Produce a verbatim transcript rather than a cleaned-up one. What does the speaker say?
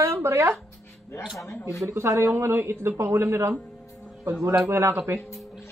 Ayun, barya. Bibili ko sana yung ano, itlog pang ulam ni Ram. Pag ulam ko na lang kape.